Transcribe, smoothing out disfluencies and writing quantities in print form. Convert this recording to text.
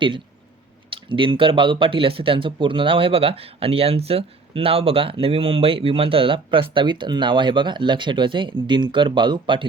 दिनकर बाळू पाटील असं त्यांचं पूर्ण नाव आहे बघा. आणि यांचं नाव बघा नवी मुंबई विमानतळाला प्रस्तावित नाव आहे बघा, लक्षात ठेवायचं आहे, दिनकर बाळू पाटील.